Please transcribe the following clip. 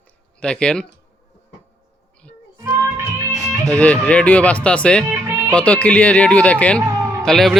দেখেন, এই যে রেডিও বাজতা আছে, কত ক্লিয়ার রেডিও দেখেন। তাহলে।